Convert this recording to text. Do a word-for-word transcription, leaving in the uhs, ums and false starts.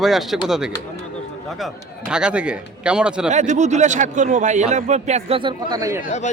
ভাই আসছে কোথা থেকে? ঢাকা। ঢাকা থেকে। কেমন আছেন আপনি? দিব দিলে সাত করবো ভাই, এলে প্যাঁচ গাছের কথা নাই।